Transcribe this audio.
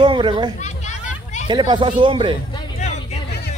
Hombre, pues? ¿Qué le pasó a su hombre?